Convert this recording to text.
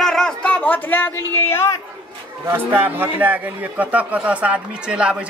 रास्ता भतला गेलियै यार। रास्ता भतला गेलियै, कतऽ कतऽ से आदमी चलि आबै।